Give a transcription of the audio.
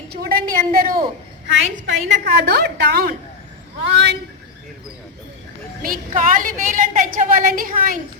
చూడండి అందరూ, హ్యాండ్స్ పైన కాదు, డౌన్. 1. మీ కాలు వేలని టచ్ అవ్వాలండి హ్యాండ్స్.